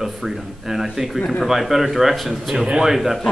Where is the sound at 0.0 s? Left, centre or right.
Centre.